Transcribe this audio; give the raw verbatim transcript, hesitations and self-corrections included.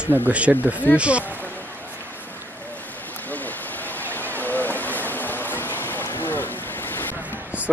Negotiate the fish.